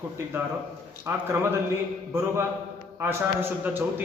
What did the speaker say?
ಕೊಟ್ಟಿದ್ದಾರೋ ಆ ಕ್ರಮದಲ್ಲಿ ಬರುವ ಆಷಾಢ ಶುದ್ಧ ಚೌತಿ.